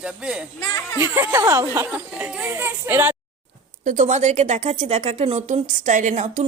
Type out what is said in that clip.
যাবে বাবা এরা। তো তোমাদেরকে দেখাচ্ছি, দেখা একটা নতুন স্টাইলে নতুন।